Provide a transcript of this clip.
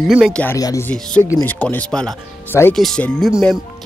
Lui-même qui a réalisé. Ceux qui ne connaissent pas là, ça y est que c'est lui-même.